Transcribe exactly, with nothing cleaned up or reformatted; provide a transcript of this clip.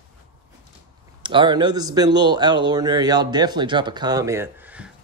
All right, I know this has been a little out of the ordinary. Y'all definitely drop a comment.